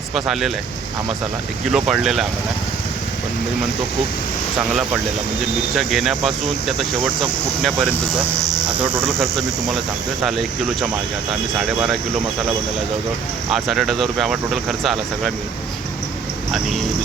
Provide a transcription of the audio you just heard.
आसपास आलेला आहे हा मसाला. 1 किलो पडलेला आहे आम्हाला, पण मी म्हणतो खूप चांगला पडलेला. म्हणजे मिरच्या घेण्यापासून ते आता शेवटचा फुटण्यापर्यंतचा असा टोटल खर्च मी तुम्हाला सांगतोय. झालं 1 किलोच्या मागे. आता आम्ही 12.5 किलो मसाला बनवला, जवळजवळ 8-8,500 रुपये आम्हाला टोटल खर्च आला सगळा मिळून. आणि.